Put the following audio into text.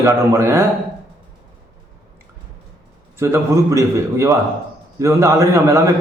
காட்டுறோம் பாருங்க. ஸோ இதான் புது பிடிஎஃப், ஓகேவா? இது வந்து ஆல்ரெடி நம்ம எல்லாமே.